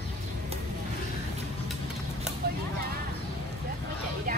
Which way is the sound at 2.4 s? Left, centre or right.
Right.